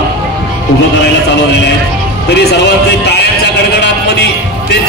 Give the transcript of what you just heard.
उभं करायला चालू झालेले आहे. तरी सर्वांचे टाळ्यांच्या गडगडाटमध्ये.